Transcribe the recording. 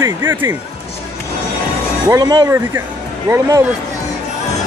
Guillotine. Roll him over if you can. Roll him over.